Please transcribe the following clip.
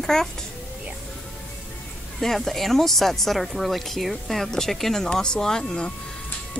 Minecraft? Yeah. They have the animal sets that are really cute. They have the chicken and the ocelot and the